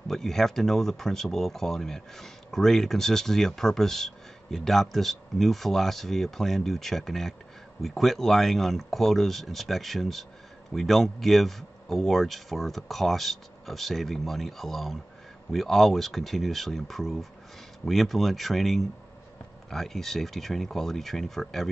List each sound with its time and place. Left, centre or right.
0.1 s speech: centre